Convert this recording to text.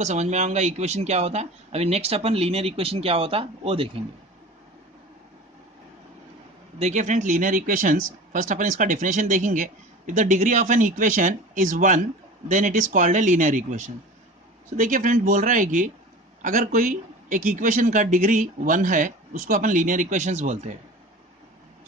समझ में आऊँगा इक्वेशन क्या होता है। अभी नेक्स्ट अपन लीनियर इक्वेशन क्या होता है वो देखेंगे। देखिए friends, linear equations first अपन इसका डेफिनेशन देखेंगे। If the degree of an equation is 1 then it is called a linear equation. So देखिए फ्रेंड्स, बोल रहा है कि अगर कोई एक इक्वेशन का डिग्री 1 है उसको अपन लीनियर इक्वेशंस बोलते हैं।